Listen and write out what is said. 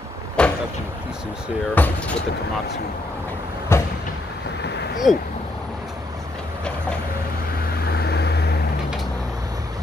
Have some pieces here with the Komatsu. Oh!